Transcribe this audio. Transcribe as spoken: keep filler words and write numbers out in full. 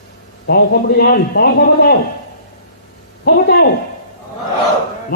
กล่าวคำปฏิญาณตามข้าพเจ้า ข้าพเจ้า